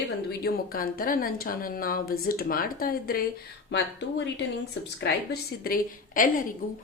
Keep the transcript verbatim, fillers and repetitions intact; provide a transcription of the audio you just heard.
ಒಂದು ವಿಡಿಯೋ ಮುಖಾಂತರ ನನ್ನ ಚಾನಲ್ನ ವಿಸಿಟ್ ಮಾಡ್ತಾ ಇದ್ರೆ ಮತ್ತು ರಿಟರ್ನಿಂಗ್ ಸಬ್ಸ್ಕ್ರೈಬರ್ಸ್ ಇದ್ರೆ ಎಲ್ಲರಿಗೂ.